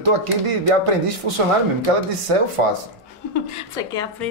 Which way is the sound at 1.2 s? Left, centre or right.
Right.